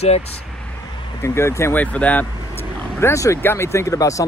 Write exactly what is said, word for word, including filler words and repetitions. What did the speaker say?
Six. Looking good, can't wait for that. But it actually got me thinking about something.